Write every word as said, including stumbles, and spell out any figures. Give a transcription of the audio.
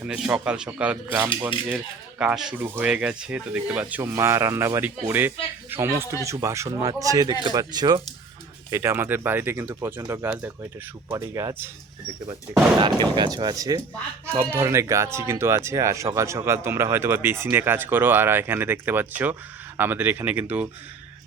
এখানে সকাল সকাল গ্রামগঞ্জের কাজ শুরু হয়ে গেছে। তো দেখতে পাচ্ছ মা রান্নাবাড়ি করে সমস্ত কিছু বাসন মাজছে, দেখতে পাচ্ছ। এটা আমাদের বাড়িতে কিন্তু প্রচন্ড গাছ, দেখো এটা সুপারি গাছ, তো দেখতে পাচ্ছ এখানে নারকেল গাছও আছে, সব ধরনের গাছই কিন্তু আছে। আর সকাল সকাল তোমরা হয়তো বা বেসিনে কাজ করো। আর এখানে দেখতে পাচ্ছ আমাদের এখানে কিন্তু।